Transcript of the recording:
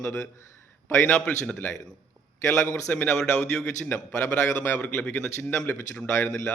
Pineapple ചിഹ്നത്തിലായിരുന്നു. Kerala Congress എമ്മിന് അവരുടെ ഔദ്യോഗിക ചിഹ്നം, പരമ്പരാഗതമായി അവർക്ക് ലഭിക്കുന്ന ചിഹ്നം ലഭിച്ചിട്ടുണ്ടായിരുന്നില്ല.